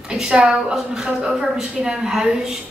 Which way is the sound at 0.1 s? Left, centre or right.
Centre.